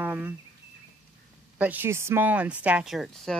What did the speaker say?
But she's small in stature, so